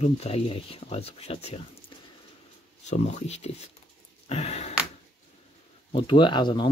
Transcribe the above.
Darum zeige ich euch. Also schaut her. So mache ich das. Motor auseinander.